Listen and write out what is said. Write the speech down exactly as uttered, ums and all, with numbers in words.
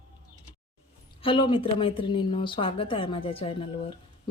Hello मित्रमैत्रिणींनो, स्वागत आहे माझ्या चॅनलवर.